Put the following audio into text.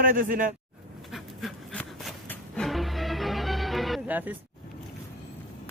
বানাইতেছি না।